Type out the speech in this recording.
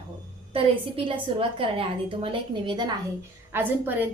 तर रेसिपीला सुरुवात करण्याआधी तुम्हाला एक निवेदन आहे. अजूनपर्यंत.